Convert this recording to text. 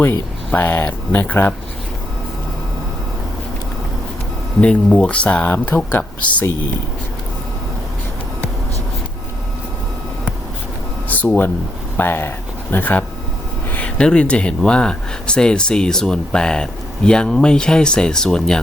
8 นะครับ1บวก3เท่ากับ4ส่วน8นะครับ นักเรียนจะเห็นว่าเศษ4ส่วน8ยังไม่ใช่เศษส่วนอย่าง